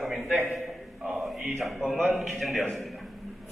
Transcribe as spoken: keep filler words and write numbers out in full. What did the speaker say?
작품인데 어, 이 작품은 기증되었습니다.